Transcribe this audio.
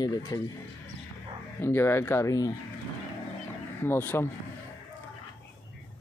ये देखें जी, इंजॉय कर रही हैं मौसम।